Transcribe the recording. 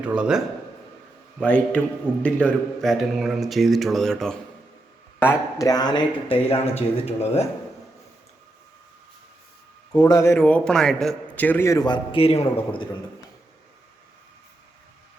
ഉള്ളത്. വൈറ്റും വുഡിന്റെ ഒരു പാറ്റേണും കൂടെയാണ് ചെയ്തിട്ടുള്ളത് കേട്ടോ. ബ്ലാക്ക് ഗ്രാനൈറ്റ് ടൈലാണ് ചെയ്തിട്ടുള്ളത്. കൂടാതെ ഒരു ഓപ്പണായിട്ട് ചെറിയൊരു വർക്ക് ഏരിയ കൂടെ ഇവിടെ കൊടുത്തിട്ടുണ്ട്.